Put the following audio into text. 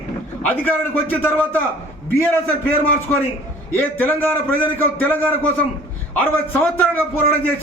అధికారానికి వచ్చిన తర్వాత బీఆర్ఎస్ అని పేరు మార్చుకొని ఏ తెలంగాణ ప్రజలకు తెలంగాణ కోసం 60 సంవత్సరాలుగా పోరాటం చేసి.